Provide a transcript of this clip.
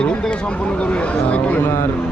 ওনার।